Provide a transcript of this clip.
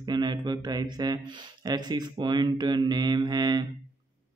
इसके network types है, access point name है।